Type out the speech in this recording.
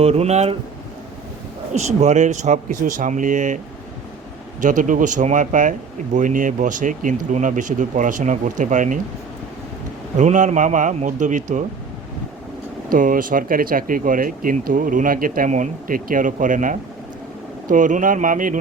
রুনার ঘরের সব কিছু সামলিয়ে যতটুকু সময় পায় বই নিয়ে বসে, কিন্তু রুনা বেশি দূর পড়াশোনা করতে পারেনি। রুনার মামা মধ্যবিত্ত, তো সরকারি চাকরি করে, কিন্তু রুনাকে তেমন টেক কেয়ারও করে না। তো রুনার মামি।